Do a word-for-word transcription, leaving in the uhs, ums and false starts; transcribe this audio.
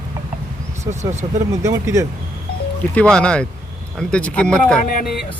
Sir sir सदर मुद्देमाल किती आहेत? किती वाहनं आहेत आणि त्याची किंमत काय? अकरा वाहने आणि.